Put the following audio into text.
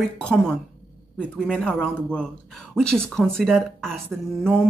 Common with women around the world, which is considered as the normal.